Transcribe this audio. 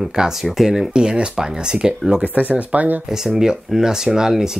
Casio tienen, y en España. Así que lo que estáis en España es envío nacional, ni siquiera.